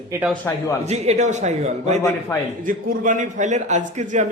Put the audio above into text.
এটাও শাহিওয়াল। জি, এটাও শাহিওয়াল। কুরবানি ফাইল। যে কুরবানি ফাইলের আজকে যে আমি।